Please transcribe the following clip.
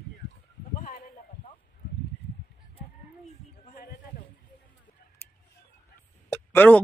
Nakuhanan na ba to? Nakuhanan na, no? Pero wag.